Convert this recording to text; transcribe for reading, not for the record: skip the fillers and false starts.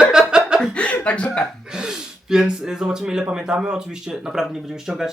Także tak. Więc zobaczymy, ile pamiętamy. Oczywiście naprawdę nie będziemy ściągać.